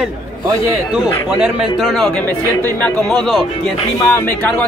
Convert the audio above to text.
Oye, tú, ponerme el trono, que me siento y me acomodo, y encima me cargo.